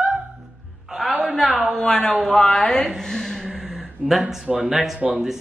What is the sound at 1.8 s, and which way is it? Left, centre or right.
Speech, centre.